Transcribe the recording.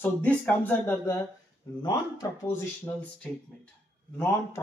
So this comes under the non-propositional statement.